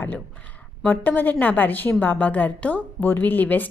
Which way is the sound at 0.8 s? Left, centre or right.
Left.